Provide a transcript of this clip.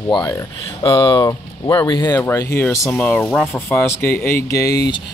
Wire. What we have right here is some Rothafuscate 8 gauge.